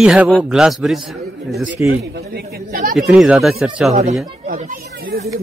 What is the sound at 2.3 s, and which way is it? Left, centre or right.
Speech, right.